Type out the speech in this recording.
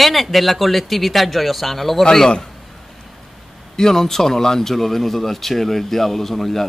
Bene della collettività gioiosana, lo vorrei. Allora, io non sono l'angelo venuto dal cielo e il diavolo sono gli